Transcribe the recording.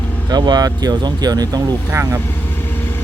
ก็ว่าเที่ยวสองเที่ยวนี่ต้องลูกทางครับ